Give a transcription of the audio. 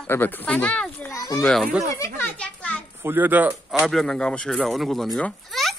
Evet, Bana aldılar. Funda'yı aldık. Bebek alacaklar. Fulya da abilerinden kalma şeyler, onu kullanıyor.